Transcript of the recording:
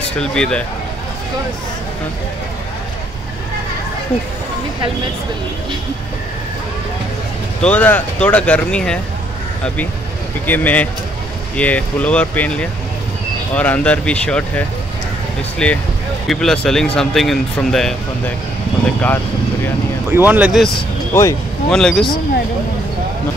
Still be there. Of course. Huh? Only helmets will. थोड़ा थोड़ा गर्मी है अभी, क्योंकि मैं ये पुलोवर पहन लिया और अंदर भी शर्ट है, इसलिए people are selling something in from the car, some biryani. You want like this? Oi, you want like this? No, I don't want. No.